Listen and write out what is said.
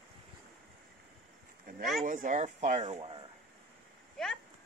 And there was our FireWire. Yep.